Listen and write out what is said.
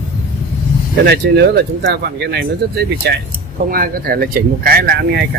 Cái này chỉ nhớ là chúng ta vặn cái này nó rất dễ bị chạy, không ai có thể là chỉnh một cái là ăn ngay cả.